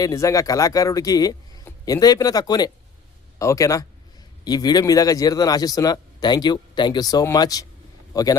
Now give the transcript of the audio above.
నిజంగా కళాకారుడికి ఎంత చెప్పినా తక్కువనే. ఓకేనా? ఈ వీడియో మీ దగ్గర చేరుతుందని ఆశిస్తున్నా. Thank you, thank you so much. ఓకేనా?